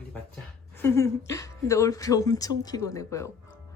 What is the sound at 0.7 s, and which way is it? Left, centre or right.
Speech, centre.